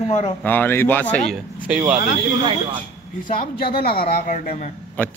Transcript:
हाँ नहीं, बात सही है, सही बात है। हिसाब ज्यादा लगा रहा करने में। अच्छा।